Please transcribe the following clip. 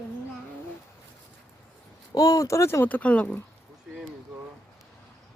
어, 떨어지면 어떡하려고. 조심, 민서.